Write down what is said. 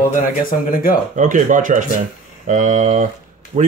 Well, then I guess I'm gonna go. Okay, bye, Trash Man. What do